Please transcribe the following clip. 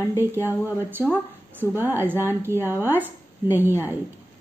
Day क्या हुआ बच्चों? सुबह अजान की आवाज़ नहीं आई।